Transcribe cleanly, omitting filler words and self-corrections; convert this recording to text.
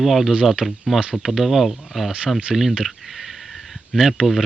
Дозатор масло подавав, а сам циліндр не повертав.